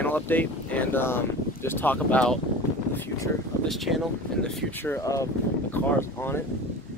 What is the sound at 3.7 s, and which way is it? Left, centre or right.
Speech, centre.